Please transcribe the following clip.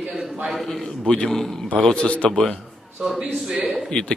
Будем бороться с тобой. И